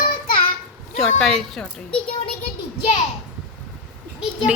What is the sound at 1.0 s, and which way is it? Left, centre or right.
Speech, centre.